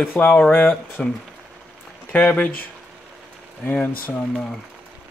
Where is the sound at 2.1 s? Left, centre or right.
Left.